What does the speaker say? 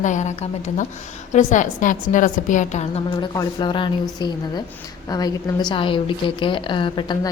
തയ്യാറാക്കാൻ പറ്റുന്ന ഒരു സ്നാക്സിന്റെ റെസിപ്പി ആയിട്ടാണ് നമ്മളിവിടെ കോളിഫ്ലവറാണ് യൂസ് ചെയ്യുന്നത്. വൈകിട്ട് നമുക്ക് ചായ കുടിക്കൊക്കെ പെട്ടെന്ന്.